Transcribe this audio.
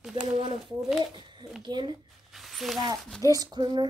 You're going to want to fold it again so that this corner